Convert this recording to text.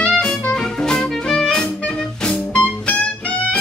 (no speech)